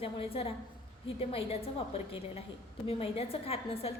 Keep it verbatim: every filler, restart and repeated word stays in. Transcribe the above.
त्यामुळे जरा इथे मैद्याचा वापर केलेला आहे. तुम्ही मैद्याचं खात नसाल.